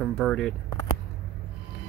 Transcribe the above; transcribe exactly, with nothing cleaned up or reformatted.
Converted.